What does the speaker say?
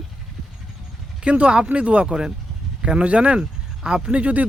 কিন্তু আপনি দোয়া করেন। কেন জানেন? আপনি যদি